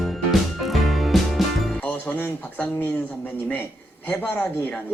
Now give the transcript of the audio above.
저는 박상민 선배님의 해바라기라는.